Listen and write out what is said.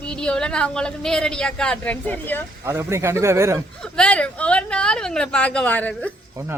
வீடியோல நான் உங்களுக்கு நேரடியா காட்டுறேன், சரியா? அது எப்படி கண்டிப்பா வேறும். வேற ஒவ்வொரு நாளும் உங்களை பார்க்க வாரது.